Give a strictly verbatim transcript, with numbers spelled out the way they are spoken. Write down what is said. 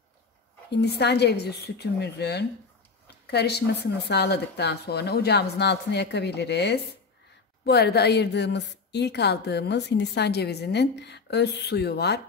Hindistan cevizi sütümüzün karışmasını sağladıktan sonra ocağımızın altını yakabiliriz. Bu arada ayırdığımız, ilk aldığımız Hindistan cevizinin öz suyu var.